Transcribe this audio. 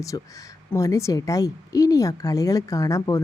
മോനെ ചേട്ടായി, ഇനി ആ കളികൾ കാണാൻ പോകുന്ന.